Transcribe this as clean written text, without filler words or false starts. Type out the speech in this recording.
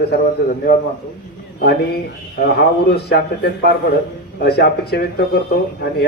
सर्वांचे धन्यवाद मानतो आणि हा उरूस शांततेत पार पडत अशी अपेक्षा व्यक्त करतो आणि.